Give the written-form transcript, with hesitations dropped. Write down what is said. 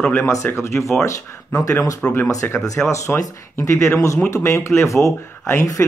Problema acerca do divórcio, não teremos problema acerca das relações, entenderemos muito bem o que levou à